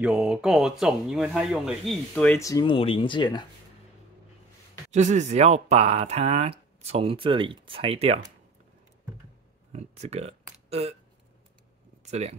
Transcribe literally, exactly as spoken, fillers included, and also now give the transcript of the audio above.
有够重，因为它用了一堆积木零件啊。就是只要把它从这里拆掉，嗯，这个呃，这两。